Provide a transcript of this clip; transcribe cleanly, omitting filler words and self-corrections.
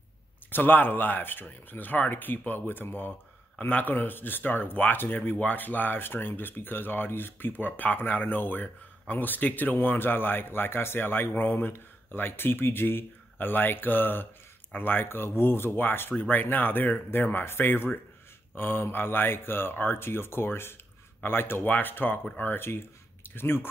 It's a lot of live streams, and it's hard to keep up with them all. I'm not going to just start watching every watch live stream just because all these people are popping out of nowhere. I'm going to stick to the ones I like. Like I say, I like Roman. I like TPG. I like Wolves of Watch Street. Right now, they're my favorite. I like Archie, of course. I like the Watch Talk with Archie. His new